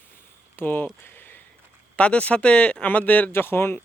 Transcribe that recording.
তো তাদের সাথে আমাদের যখন